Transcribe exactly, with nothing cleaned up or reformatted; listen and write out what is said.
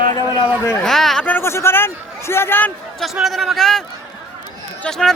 হ্যাঁ, আপনারা গোসল করেন, শুয়ে যান। চশমা দেন আমাকে, চশমা।